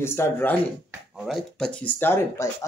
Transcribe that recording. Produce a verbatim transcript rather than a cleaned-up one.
You start running, all right? But you started by